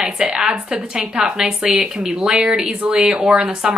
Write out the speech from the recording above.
It adds to the tank top nicely. It can be layered easily, or in the summer